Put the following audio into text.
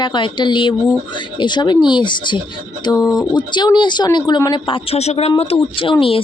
কয়েকটা লেবু এসবই নিয়ে এসছে। তো উচ্ছেও নিয়ে এসছে অনেকগুলো, মানে 500-600 গ্রাম মতো উচ্ছেও নিয়ে।